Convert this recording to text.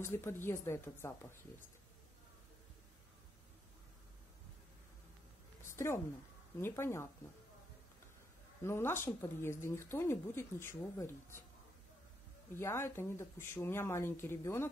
Возле подъезда этот запах есть. Стрёмно, непонятно. Но в нашем подъезде никто не будет ничего варить. Я это не допущу. У меня маленький ребенок.